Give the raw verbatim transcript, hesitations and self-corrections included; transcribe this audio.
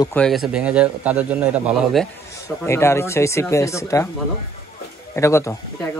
হয়ে গেছে, ভেঙে যায়, তাদের জন্য এটা ভালো হবে। এটা আর ইচ্ছা সিপিএস, এটা এটা কত? এটা।